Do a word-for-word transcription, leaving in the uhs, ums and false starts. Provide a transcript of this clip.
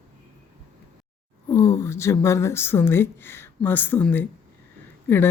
ఓ జబర్దస్త్ ఉంది, మస్తు ఉంది. ఈడ.